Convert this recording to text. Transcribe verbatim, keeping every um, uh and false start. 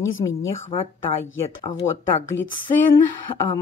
Не хватает. Вот так, глицин,